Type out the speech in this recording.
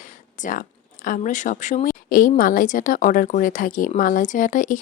চা। আমরা সবসময় এই মালাই চাটা অর্ডার করে থাকি। মালাই চাটা।